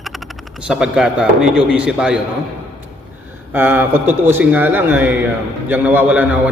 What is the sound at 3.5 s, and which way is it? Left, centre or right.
A man's voice, centre.